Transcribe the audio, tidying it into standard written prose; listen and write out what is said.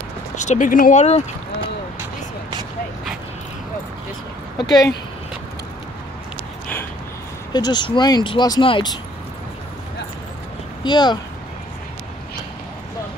Stepping in the water. Oh, this way. Hey. Go this way. Okay. It just rained last night. Yeah.